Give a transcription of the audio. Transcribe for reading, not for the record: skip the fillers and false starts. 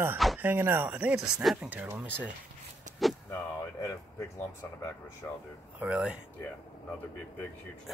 Hanging out. I think it's a snapping turtle. Let me see. No, it had big lumps on the back of his shell, dude. Oh, really? Yeah. No, there'd be big, huge.